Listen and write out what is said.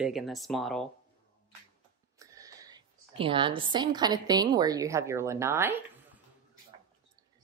big in this model. And the same kind of thing where you have your lanai.